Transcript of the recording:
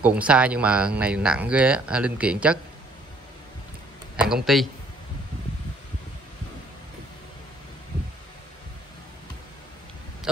Cùng size nhưng mà này nặng ghê á, linh kiện chất hàng công ty.